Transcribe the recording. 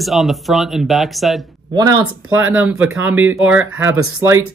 On the front and back side. 1 ounce platinum Valcambi bar have a slight